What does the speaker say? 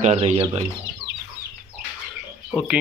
कर रही है भाई।